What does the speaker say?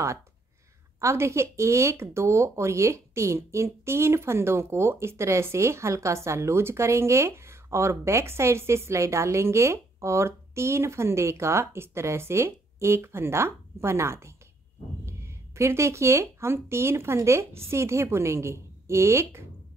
अब देखिए 1, 2 और ये 3, इन 3 फंदों को इस तरह से हल्का सा लूज करेंगे और बैक साइड से सिलाई डालेंगे और 3 फंदे का इस तरह से एक फंदा बना देंगे। फिर देखिए हम 3 फंदे सीधे बुनेंगे, 1,